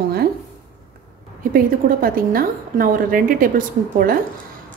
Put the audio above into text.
இப்போ இது கூட பார்த்திங்கன்னா நான் ஒரு 2 டேபிள் ஸ்பூன் போல்.